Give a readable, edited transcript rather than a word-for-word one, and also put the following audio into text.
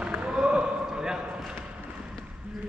9-0。